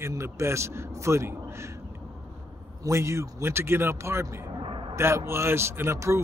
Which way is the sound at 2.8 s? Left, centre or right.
Right.